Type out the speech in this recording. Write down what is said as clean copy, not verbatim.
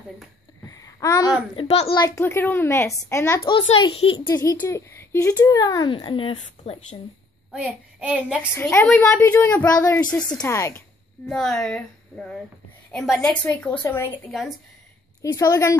But like, look at all the mess. And that's also, you should do a Nerf collection. Oh yeah, and next week. And we might be doing a brother and sister tag. No. And but next week also when I get the guns, he's probably going to